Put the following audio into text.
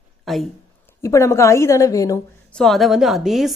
ஐ. இப்போ நமக்கு ஐ தானே வேணும். ஸோ அதை வந்து அதே.